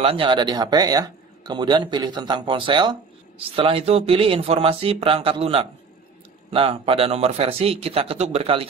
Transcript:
Yang ada di HP ya. Kemudian pilih tentang ponsel. Setelah itu pilih informasi perangkat lunak. Nah, pada nomor versi kita ketuk berkali-kali.